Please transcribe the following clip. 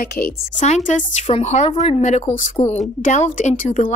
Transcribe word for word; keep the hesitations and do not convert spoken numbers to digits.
Decades, scientists from Harvard Medical School delved into the